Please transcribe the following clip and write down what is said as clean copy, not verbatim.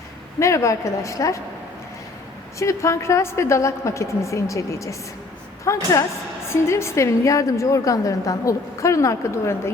Merhaba arkadaşlar. Şimdi pankreas ve dalak maketimizi inceleyeceğiz. Pankreas, sindirim sisteminin yardımcı organlarından olup karın arka duvarında